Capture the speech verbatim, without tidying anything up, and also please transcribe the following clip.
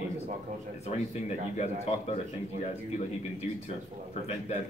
Is there anything that you guys have talked about or things you guys feel like you can do to prevent that?